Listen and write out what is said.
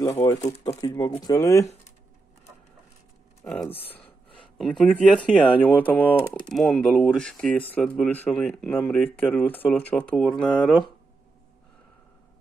Lehajtottak így maguk elé. Ez. Amit mondjuk ilyet hiányoltam a Mandalóris készletből is, ami nemrég került fel a csatornára.